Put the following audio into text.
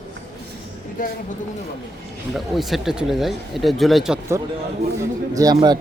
আমরা ওই সাইডটা চলে যাই। এটা জুলাই চত্বর, যে আমরা।